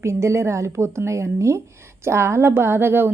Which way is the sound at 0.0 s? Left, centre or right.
Right.